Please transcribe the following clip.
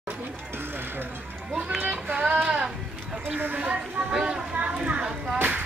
Bumili ka. Ako bumili ka.